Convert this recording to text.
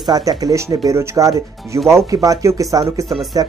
साथ अखिलेश ने बेरोजगार युवाओं की बात की और किसानों की समस्या।